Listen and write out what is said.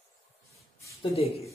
तो देखिए।